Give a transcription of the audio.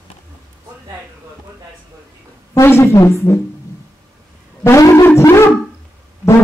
Faizi फिल्म्सले। Director थियो।